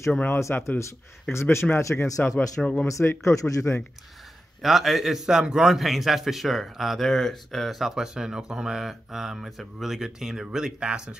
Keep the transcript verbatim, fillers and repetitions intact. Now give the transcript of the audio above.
Joe Morales after this exhibition match against Southwestern Oklahoma State. Coach, what do you think? Uh, it's um, growing pains, that's for sure. Uh, they're uh, Southwestern Oklahoma. Um, it's a really good team. They're really fast and